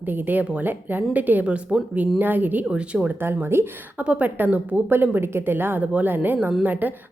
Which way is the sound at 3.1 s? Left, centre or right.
Right.